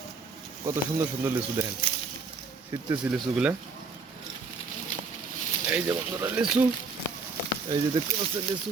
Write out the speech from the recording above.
কত সুন্দর সুন্দর লিচু দেখেন, ছিটতেছি লিচুগুলা। এই যে বন্ধুরা লিচু, এই যে দেখতে পাচ্ছেন লিচু।